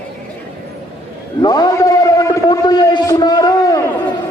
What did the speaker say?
నాలుగవ రౌండ్ పూర్తి చేసుకున్నారు.